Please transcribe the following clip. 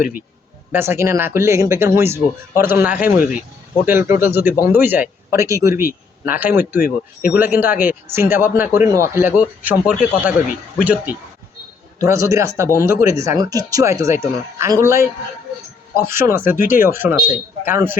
করবি? বেচা কিনা না করলে এখান বেকার হইসবো, ওরা তো না খাই মরবি। হোটেল টোটেল যদি বন্ধ হয়ে যায় ওরা কি করবি? না খাই মরতে হইব। এগুলা কিন্তু আগে চিন্তা ভাবনা করে নোয়াখালীগো সম্পর্কে কথা কবি, বুঝতি? তোরা যদি রাস্তা বন্ধ করে দিস আঙ্গুর কিচ্ছু আইতো যাইতো না। আঙ্গুরলাই অপশন আছে, দুইটাই অপশন আছে, কারণ।